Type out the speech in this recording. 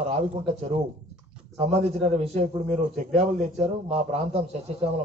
రావికుంట చెరువు సంబంధించిన విషయం ఇప్పుడు మీరు చెక్ డ్యాములు తెచ్చారు. మా ప్రాంతం సస్యశ్యామలం.